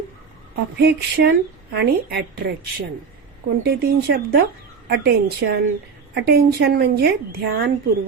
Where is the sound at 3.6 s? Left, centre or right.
Right.